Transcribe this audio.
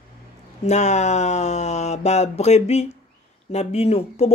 Na babrebis na bino mpo.